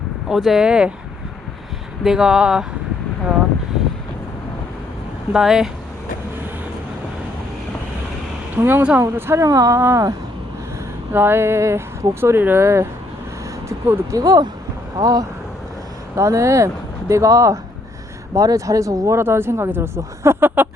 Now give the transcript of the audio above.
어제 내가 나의 동영상으로 촬영한 나의 목소리를 듣고 느끼고, 아, 나는 내가 말을 잘해서 우월하다는 생각이 들었어.